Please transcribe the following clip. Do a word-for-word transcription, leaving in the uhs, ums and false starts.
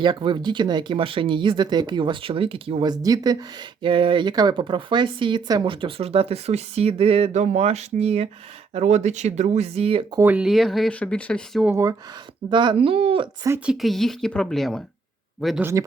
Як ви вдіті, на якій машині їздите, який у вас чоловік, які у вас діти, е, яка ви по професії. Це можуть обсуждати сусіди, домашні, родичі, друзі, колеги, що більше всього. Да? Ну, це тільки їхні проблеми. Ви повинні.